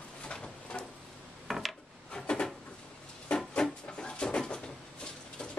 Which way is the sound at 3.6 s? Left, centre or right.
Centre.